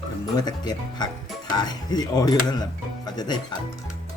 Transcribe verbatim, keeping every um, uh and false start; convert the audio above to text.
มัวแต่เก็บผักถ่ายวิดีโออยู่นั่นแหละก็จะได้ผัด